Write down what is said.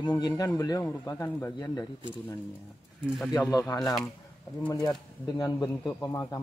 Dimungkinkan beliau merupakan bagian dari turunannya. Tapi Allah alam. Tapi melihat dengan bentuk pemakaman.